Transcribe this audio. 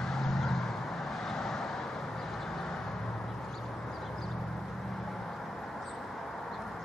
(no speech)